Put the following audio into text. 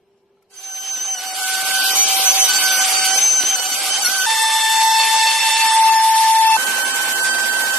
(no speech)